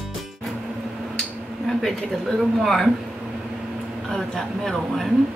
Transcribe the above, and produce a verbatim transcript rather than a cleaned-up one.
Now I'm going to take a little more of that middle one.